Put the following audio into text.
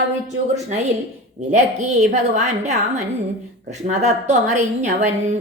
ഭാവിച്ചു കൃഷ്ണയിൽ വിലക്കി ഭഗവാൻ രാമൻ കൃഷ്ണതത്വമറിഞ്ഞവൻ.